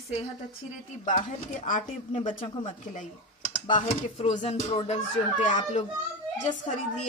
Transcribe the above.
सेहत अच्छी रहती। बाहर के आटे अपने बच्चों को मत खिलाइए। बाहर के फ्रोज़न प्रोडक्ट्स जो होते हैं आप लोग जस्ट ख़रीद लिए।